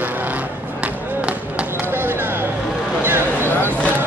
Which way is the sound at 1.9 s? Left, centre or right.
Right.